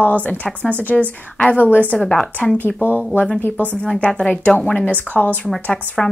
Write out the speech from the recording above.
Calls and text messages. I have a list of about 10 people, 11 people, something like that, that I don't want to miss calls from or texts from.